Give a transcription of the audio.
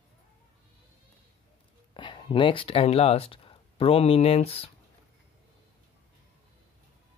Next and last, prominence.